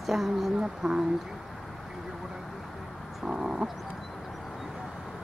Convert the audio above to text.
Down in the pond. Oh.